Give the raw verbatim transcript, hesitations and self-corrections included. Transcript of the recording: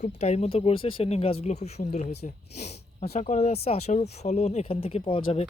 খুব টাইম মতো করছে, সেজন্য গাছগুলো খুব সুন্দর হয়েছে। আশা করা যাচ্ছে আশারূপ ফলন এখান থেকে পাওয়া যাবে।